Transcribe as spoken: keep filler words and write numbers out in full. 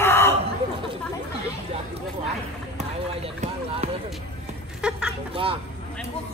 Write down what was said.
Ba.